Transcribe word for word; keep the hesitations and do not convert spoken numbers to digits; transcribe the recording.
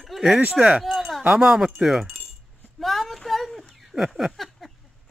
Enişte. Ha Mahmut diyor. Mahmut.